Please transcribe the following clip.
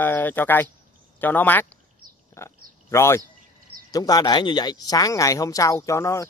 cho cây, cho nó mát. Rồi chúng ta để như vậy, sáng ngày hôm sau cho nó.